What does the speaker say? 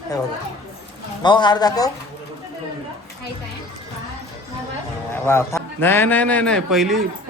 हे बघा माऊ, हार दाखव. वा. नाही नाही नाही नाही, पहिली.